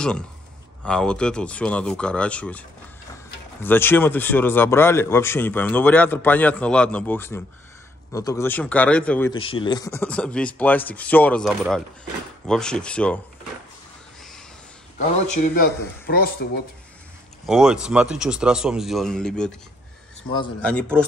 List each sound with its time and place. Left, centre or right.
0.8 s speech: centre
3.6 s speech: centre
9.4 s speech: centre
15.3 s speech: left
17.5 s speech: centre